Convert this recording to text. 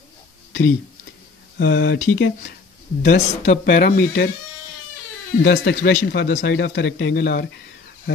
3। ठीक है। Thus the expression for the side of the rectangle are।